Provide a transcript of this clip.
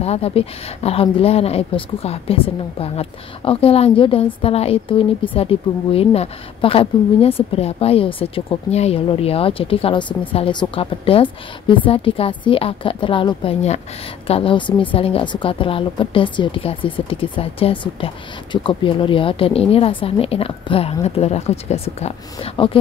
Tapi alhamdulillah anak bosku kabeh seneng banget. Oke, lanjut, dan setelah itu ini bisa dibumbuin. Nah, pakai bumbunya seberapa ya, secukupnya ya, Lur, ya. Jadi kalau misalnya suka pedas bisa dikasih agak terlalu banyak, kalau misalnya nggak suka terlalu pedas ya dikasih sedikit saja sudah cukup ya, Lur, ya. Dan ini rasanya enak banget, Lur, aku juga suka. Oke.